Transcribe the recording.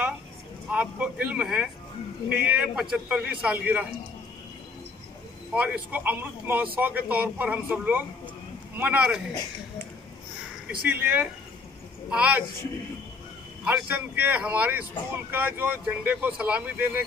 आपको इल्म है कि ये 75वीं सालगिरह है और इसको अमृत महोत्सव के तौर पर हम सब लोग मना रहे हैं। इसीलिए आज हरचंद के हमारे स्कूल का जो झंडे को सलामी देने।